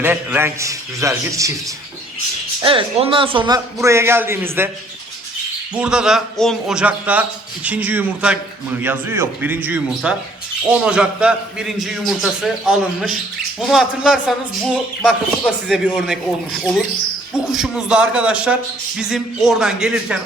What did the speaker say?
Renk güzel bir çift. Evet, ondan sonra buraya geldiğimizde burada da 10 Ocak'ta ikinci yumurta mı yazıyor? Yok, birinci yumurta. 10 Ocak'ta birinci yumurtası alınmış. Bunu hatırlarsanız bu, bakın bu da size bir örnek olmuş olur. Bu kuşumuz da arkadaşlar bizim oradan gelirken